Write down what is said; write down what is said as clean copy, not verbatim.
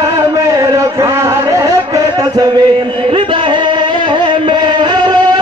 मेरे खालिक तस्वीर दे मेरे।